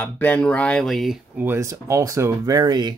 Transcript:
Ben Riley was also very